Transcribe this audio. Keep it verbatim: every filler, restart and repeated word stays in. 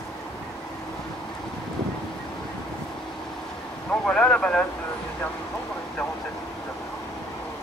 Donc voilà, la balade se termine donc en espérant que celle-ci vous a plu.